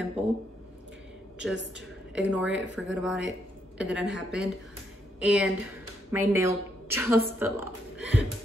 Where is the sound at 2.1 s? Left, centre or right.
Centre.